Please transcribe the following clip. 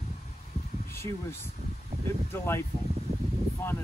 She was delightful, fun.